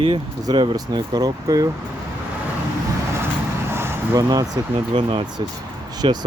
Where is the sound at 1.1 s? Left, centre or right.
Right.